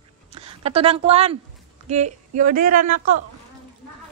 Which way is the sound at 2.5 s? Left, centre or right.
Right.